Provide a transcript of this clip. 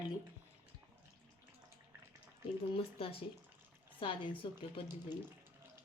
एकदम मस्त असे साधे आणि सोप्या पद्धतीने.